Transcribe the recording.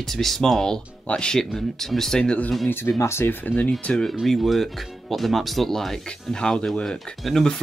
To be small, like Shipment. I'm just saying that they don't need to be massive and they need to rework what the maps look like and how they work. At number